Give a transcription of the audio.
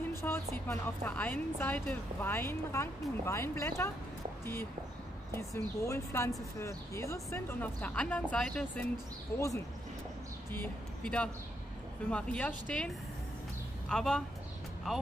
Hinschaut, sieht man auf der einen Seite Weinranken und Weinblätter, die die Symbolpflanze für Jesus sind, und auf der anderen Seite sind Rosen, die wieder für Maria stehen, aber auch